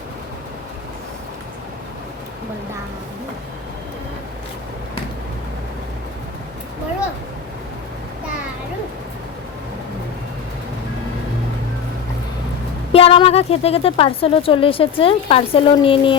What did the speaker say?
পেয়ারা মাখা খেতে খেতে পার্সেলও চলে এসেছে, পার্সেলও নিয়ে।